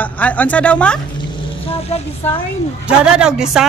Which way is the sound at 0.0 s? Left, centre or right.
Centre.